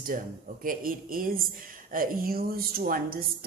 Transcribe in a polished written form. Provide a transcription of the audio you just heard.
Okay, it is used to understand.